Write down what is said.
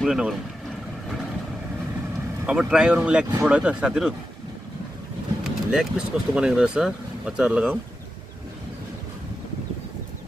कुरै नगरौँ। अब ट्राई गरौँ लेग पिसबाट है त साथीहरू। लेग पिस कस्तो बनेको रहेछ, अचार लगाउँ।